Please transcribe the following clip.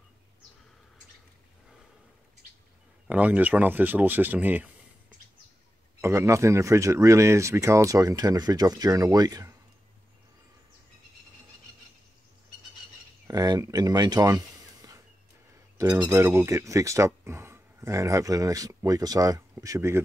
And I can just run off this little system here. I've got nothing in the fridge that really needs to be cold, so I can turn the fridge off during the week. And in the meantime, the inverter will get fixed up, and hopefully the next week or so we should be good.